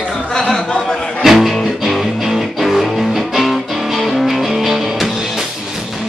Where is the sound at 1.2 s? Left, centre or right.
Centre.